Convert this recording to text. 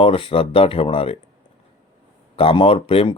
श्रद्धा ठेवणारे, कामावर प्रेम.